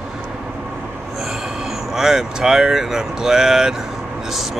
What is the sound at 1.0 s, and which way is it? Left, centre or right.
Vehicle, centre.